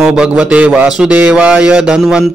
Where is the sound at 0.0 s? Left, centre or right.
Centre.